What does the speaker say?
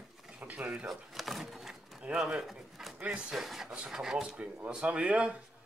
Ich rutsche nicht ab. Hier haben wir ein Gläschen, das wir kaum rauskriegen. Und was haben wir hier?